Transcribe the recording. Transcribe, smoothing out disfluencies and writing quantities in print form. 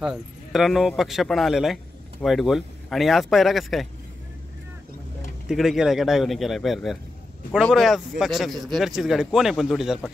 मित्रांनो, पक्ष पण आलेला आहे व्हाईट गोल. आणि आज पायरा कसं काय तिकडे केलाय का ड्रायव्हरने केलाय? पैर पैर कोणाबरोबर आहे आज पक्ष? घरचीच गाडी. कोण आहे पण जोडीदार पक्ष?